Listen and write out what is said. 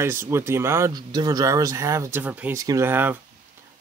Guys, with the amount of different drivers I have, different paint schemes I have,